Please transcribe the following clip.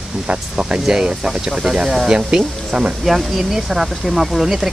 4 stok aja ya, siapa cepat didapat. Yang pink sama? Yang ini 150, ini.